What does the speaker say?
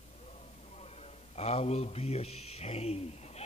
I will be ashamed.